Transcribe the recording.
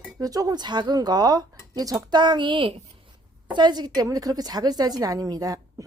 그리고 조금 작은 거, 이게 적당히 사이즈이기 때문에 그렇게 작은 사이즈는 아닙니다.